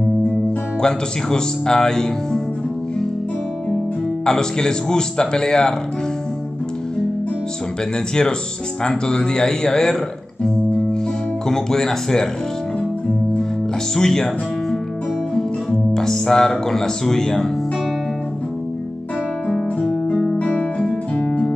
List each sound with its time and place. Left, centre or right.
0.7 s speech: centre
4.3 s speech: centre
8.8 s speech: left
10.4 s music: centre
11.4 s speech: centre
13.9 s speech: centre
19.8 s guitar: centre
20.3 s guitar: left